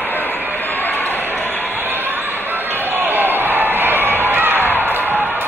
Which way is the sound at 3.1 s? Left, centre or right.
Right.